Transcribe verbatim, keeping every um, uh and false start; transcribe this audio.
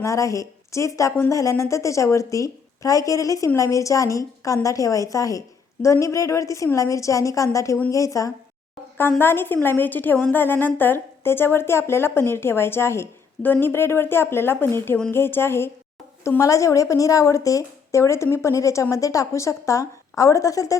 आहे. चीज टाकून झाल्यानंतर त्याच्यावरती फ्राय केलेली सिमला मिरची आणि कांदा ठेवायचा आहे. दोन्ही ब्रेडवरती सिमला मिरची आणि कांदा ठेवून घ्यायचा. कांदा आणि सिमला मिरची ठेवून झाल्यानंतर त्याच्यावरती आपल्याला पनीर ठेवायचे आहे. दोन्ही ब्रेडवरती आपल्याला पनीर ठेवून घ्यायचे आहे. तुम्हाला जेवढे पनीर आवडते तेवढे तुम्ही पनीर याच्यामध्ये टाकू शकता. आवडत असेल तर.